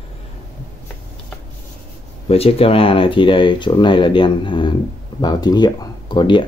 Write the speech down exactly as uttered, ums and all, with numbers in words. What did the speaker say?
Với chiếc camera này thì đây, chỗ này là đèn báo tín hiệu có điện.